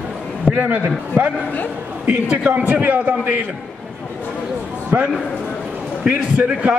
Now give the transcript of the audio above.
Bilemedim. Ben intikamcı bir adam değilim. Ben bir seri katil.